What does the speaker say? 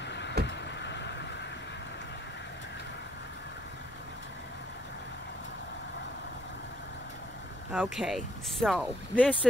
Okay, so this